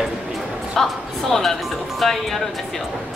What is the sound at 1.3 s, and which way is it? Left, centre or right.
A woman's voice, centre.